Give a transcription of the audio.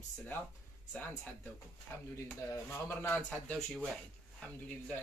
السلعة ساعة نتحداوكم. الحمد لله ما عمرنا نتحداو شي واحد، الحمد لله.